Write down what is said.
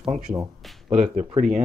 Functional, but if they're pretty.